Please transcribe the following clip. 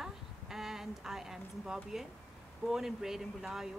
And I am Zimbabwean, born and bred in Bulawayo.